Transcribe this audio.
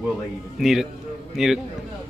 Need it. Need it.